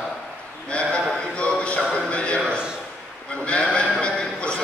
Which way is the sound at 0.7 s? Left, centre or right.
Centre.